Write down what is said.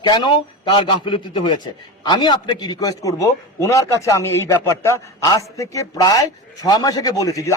কেন তার গাফিলতিতে হয়েছে? আমি আপনাকে রিকোয়েস্ট করব, ওনার কাছে আমি এই ব্যাপারটা আজ থেকে প্রায় 6 মাস আগে বলেছি।